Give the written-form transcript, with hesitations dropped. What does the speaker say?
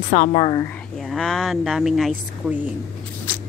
Summer. Yan, daming ice cream.